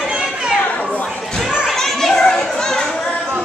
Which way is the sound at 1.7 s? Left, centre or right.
Centre.